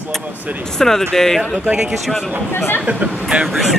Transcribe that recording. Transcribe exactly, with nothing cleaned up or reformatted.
Just another day. Look like I kiss you? Every.